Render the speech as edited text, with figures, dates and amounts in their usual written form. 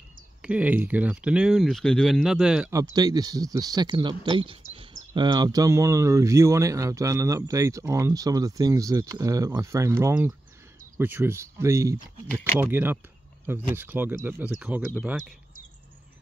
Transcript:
Okay, good afternoon. Just going to do another update. This is the second update. I've done one on a review on it, and I've done an update on some of the things that I found wrong, which was the clogging up of this clog at the cog at the back.